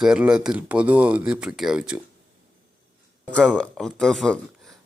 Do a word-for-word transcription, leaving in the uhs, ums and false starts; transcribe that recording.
കേരളത്തിൽ പൊതു അവധി പ്രഖ്യാപിച്ചു. സർക്കാർ അർദ്ധ.